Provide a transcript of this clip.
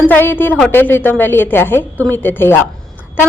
चाळी येथील hotel Ritam valley येथे आहे, तुम्ही तेथे या.